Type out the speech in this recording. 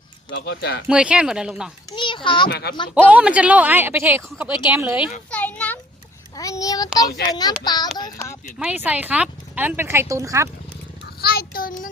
เราก็จะ เมื่อยแค่นหมดเลยลูกเนาะ นี่ครับ มาครับ มัน โอ้มันจะโลไอเอาไปเทกับไอ้แกมเลย ใส่น้ำอันนี้มันต้องใส่น้ำปลาด้วยครับ ไม่ใส่ครับ อันนั้นเป็นไข่ตุนครับ ไข่ตุนมัน